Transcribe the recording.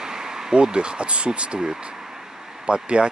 Отдых отсутствует по 5.